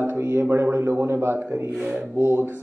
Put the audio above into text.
हुई है, बड़े बड़े लोगों ने बात करी है, बोध।